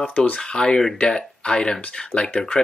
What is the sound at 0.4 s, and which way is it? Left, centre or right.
Speech, centre.